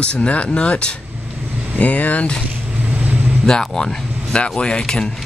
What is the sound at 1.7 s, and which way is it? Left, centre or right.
Speech, left.